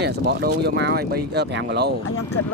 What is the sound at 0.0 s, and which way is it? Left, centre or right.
Speech, right.